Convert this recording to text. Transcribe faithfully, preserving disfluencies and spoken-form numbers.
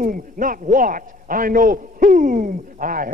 Not what, I know whom I